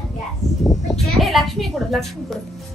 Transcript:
ஏய் லக்ஷ்மி கொடு, லக்ஷ்மி கொடு.